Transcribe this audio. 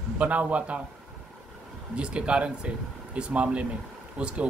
बना हुआ था, जिसके कारण से इस मामले में उसके।